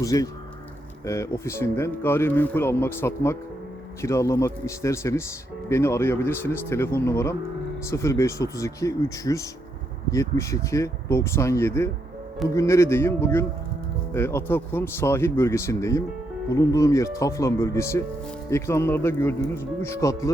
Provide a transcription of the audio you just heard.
Kuzey ofisinden gayrimenkul almak, satmak, kiralamak isterseniz beni arayabilirsiniz. Telefon numaram 0532 372 97. Bugün neredeyim? Bugün Atakum sahil bölgesindeyim. Bulunduğum yer Taflan bölgesi. Ekranlarda gördüğünüz bu üç katlı